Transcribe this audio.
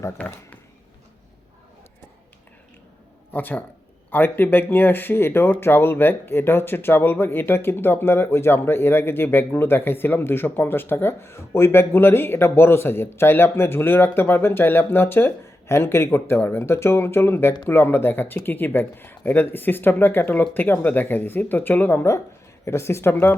টাকা। আচ্ছা, আরেকটি ব্যাগ নিয়ে আসছি, এটাও ট্রাভেল ব্যাগ। এটা হচ্ছে ট্রাভেল ব্যাগ। এটা কিন্তু আপনার ওই যে আমরা এর আগে যে ব্যাগগুলো দেখাইছিলাম 250 টাকা, ওই ব্যাগগুলোরই এটা বড় সাইজের। চাইলে আপনি ঝুলিয়ে রাখতে পারবেন, চাইলে আপনি হচ্ছে হ্যান্ড ক্যারি করতে পারবেন। তো চলুন ব্যাগগুলো আমরা দেখাচ্ছি কী কী ব্যাগ। এটা সিস্টেমটা ক্যাটালগ থেকে আমরা দেখাই দিছি। তো চলুন আমরা এটা সিস্টেমটা।